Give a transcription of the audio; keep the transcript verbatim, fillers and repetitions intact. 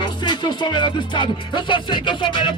Não sei se eu sou o melhor do estado, eu só sei que eu sou o melhor.